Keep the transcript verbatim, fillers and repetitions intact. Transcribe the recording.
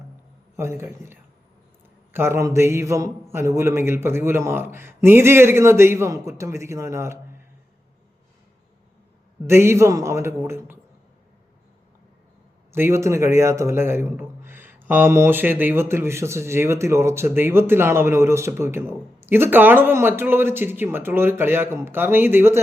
അവന് കഴിഞ്ഞില്ല. കാരണം ദൈവം അനുകൂലമെങ്കിൽ പ്രതികൂലമാർ? നീതീകരിക്കുന്ന ദൈവം, കുറ്റം വിധിക്കുന്നവനാർ? ദൈവം അവന്റെ കൂടെയുണ്ട്. ദൈവത്തിന് കഴിയാത്ത വല്ല കാര്യമുണ്ടോ? ആ മോശെ ദൈവത്തിൽ വിശ്വസിച്ച്, ദൈവത്തിൽ ഉറച്ച്, ദൈവത്തിലാണ് അവൻ ഓരോ സ്റ്റെപ്പ് വയ്ക്കുന്നത്. ഇത് കാണുമ്പോൾ മറ്റുള്ളവർ ചിരിക്കും, മറ്റുള്ളവർ കളിയാക്കും. കാരണം ഈ ദൈവത്തെ.